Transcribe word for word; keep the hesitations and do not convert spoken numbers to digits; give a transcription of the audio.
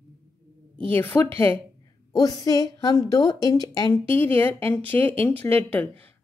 ये फुट है, उससे हम दो inch anterior and छः इंच लेटरल।